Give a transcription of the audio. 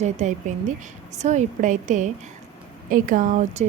అయితే అయిపోయింది. సో ఇప్పుడైతే ఇక వచ్చే.